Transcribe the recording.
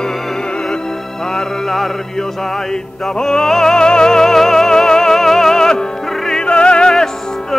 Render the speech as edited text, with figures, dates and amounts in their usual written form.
Parlar vi osai d'amor, rideste.